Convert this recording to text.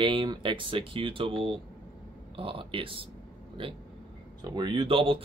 Game executable is. Okay, so where you double